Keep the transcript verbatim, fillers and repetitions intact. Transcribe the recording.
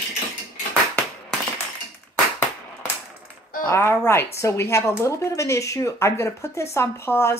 Oh. All right, so we have a little bit of an issue. I'm gonna put this on pause.